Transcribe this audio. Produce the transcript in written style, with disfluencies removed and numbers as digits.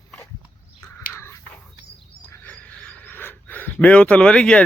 બે ઉથલ વરી ગયા.